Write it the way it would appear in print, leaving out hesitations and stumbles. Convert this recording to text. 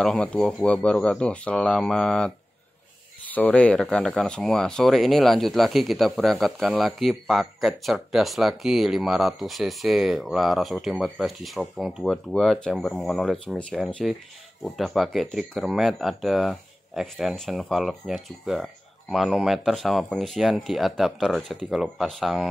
Warahmatullahi wabarakatuh. Selamat sore rekan-rekan semua. Sore ini lanjut lagi, kita berangkatkan lagi paket cerdas lagi 500 cc laras OD14 di Serobong 22 chamber monolith semi CNC, udah pakai trigger mat, ada extension valve-nya juga, manometer sama pengisian di adapter. Jadi kalau pasang